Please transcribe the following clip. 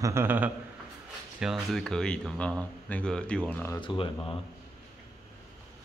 这样是可以的吗？那个滤网拿得出来吗？